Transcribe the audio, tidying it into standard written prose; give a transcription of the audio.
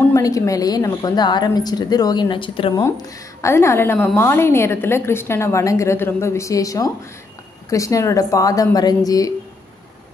3 மணிக்கு மேலேயே நமக்கு வந்து ஆரம்பிச்சிருது ரோகிணி நட்சத்திரமும். அதனால நம்ம மாலை நேரத்தில் கிருஷ்ணனை வணங்குறது ரொம்ப விசேஷம். கிருஷ்ணரோட பாதம் வரைஞ்சி.